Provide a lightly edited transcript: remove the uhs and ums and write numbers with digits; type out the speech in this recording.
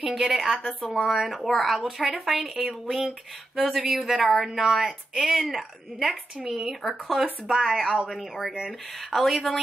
Can get it at the salon, or I will try to find a link for those of you that are not in next to me or close by Albany, Oregon. I'll leave the link.